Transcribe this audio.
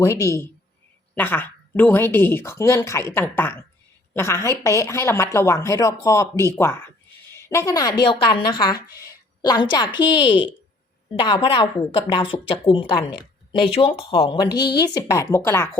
ให้ดี นะคะ ดูให้ดีเงื่อนไขต่างๆนะคะ ให้เป๊ะให้ระมัดระวังให้รอบคอบดีกว่า ในขณะเดียวกันนะคะ หลังจากที่ ดาวพระราหูกับดาวศุกร์จะกุมกันเนี่ยในช่วงของวันที่ 28 มกราคม